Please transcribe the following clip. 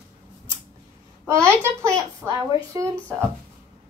Well, I like to plant flowers soon, so.